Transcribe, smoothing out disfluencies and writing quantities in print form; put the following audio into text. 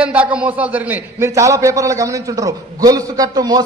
దాకా మోసాలు జరిగినాయి. మీరు చాలా పేపర్లు గమనించుంటారు. గొలుసు కట్టు మోసం.